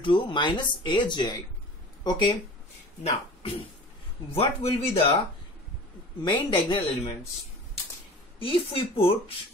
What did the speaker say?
To minus aji. Okay, now what will be the main diagonal elements? If we put